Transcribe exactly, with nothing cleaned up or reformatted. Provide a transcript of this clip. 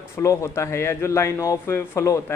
Flow होता है या जो line of flow होता है।